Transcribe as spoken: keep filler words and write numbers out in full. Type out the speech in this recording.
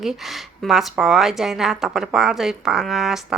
মাছ পাওয়াই যায় না। তারপরে পাওয়া যায় পাঙাশ।